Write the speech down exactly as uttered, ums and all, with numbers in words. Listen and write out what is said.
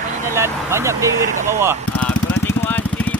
Banyak jalan, banyak bendera dekat bawah. Ha, korang tengok lah sendiri.